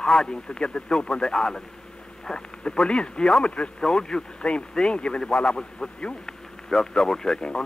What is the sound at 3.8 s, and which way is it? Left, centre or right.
Speech, centre.